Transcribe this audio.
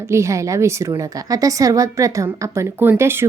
लिहायला विसरू नका. आता सर्वात प्रथम आपण कोणत्या शुभ